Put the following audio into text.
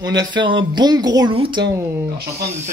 On a fait un bon gros loot. Hein, Alors, je suis en train de